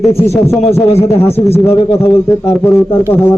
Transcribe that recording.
দেখছি সবসময় সবার সাথে হাসি খুশি ভাবে কথা বলতে, তারপরেও তার কথা।